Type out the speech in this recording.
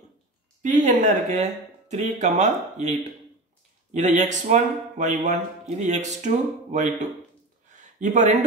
P என்ன இருக்கு? 3, 8. இதை x1 y1, இது x2 y2. இப்போ ரெண்டு.